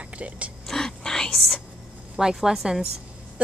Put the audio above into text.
It. Nice. Life lessons.